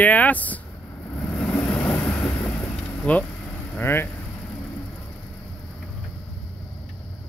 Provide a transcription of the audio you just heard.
Gas. Look. All right.